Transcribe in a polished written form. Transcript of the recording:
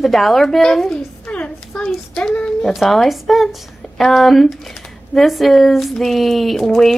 The dollar bin. 50 cents. That's all you spent on me? That's all I spent. This is the